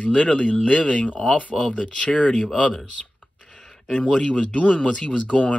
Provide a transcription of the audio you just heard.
Literally living off of the charity of others. And what he was doing was he was going